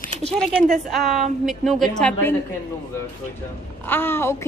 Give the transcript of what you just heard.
Ich hätte gern das mit Nougat-Topping. Wir haben leider keinen Nougat heute. Ah, okay.